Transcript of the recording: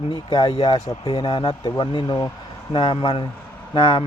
Nikāyā sabbe nānattavaṇṇino, nāmanvayena